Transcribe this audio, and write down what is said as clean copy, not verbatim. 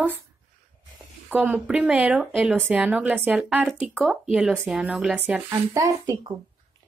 Como primero el océano glacial ártico y el océano glacial antártico.